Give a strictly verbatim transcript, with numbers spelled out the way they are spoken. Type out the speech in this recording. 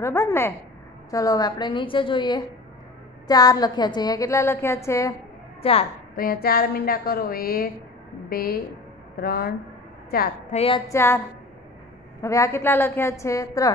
બરાબર ને? ચલો, હવે આપણે નીચે જોઈએ. ચાર લખ્યા છે. અહીંયા કેટલા લખ્યા છે? ચાર. તો અહીંયા ચાર મીંડા કરો. એક, બે, ત્રણ, ચાર. થયા ચાર. હવે આ કેટલા લખ્યા છે? ત્રણ.